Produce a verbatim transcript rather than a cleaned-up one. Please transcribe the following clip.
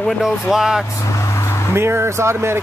Windows, locks, mirrors, automatic.